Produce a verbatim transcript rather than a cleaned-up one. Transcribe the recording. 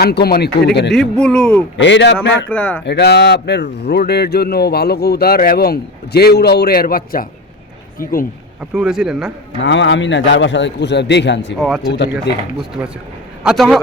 আনকমনই কবুতর। Deep blue. এইটা আপনার, মাকড়া। এটা আপনার রোডের জন্য ভালো কবুতর এবং যে উড়া উড়ে এর বাচ্চা কি কম। আপনি উড়েছিলেন না? না, আমি না, যার বাসা দেখে আনছি। ও আচ্ছা, ঠিক আছে, বুঝতে পারছি। আচ্ছা।